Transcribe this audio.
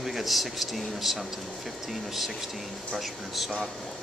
We got 16 or something, 15 or 16 freshmen and sophomores.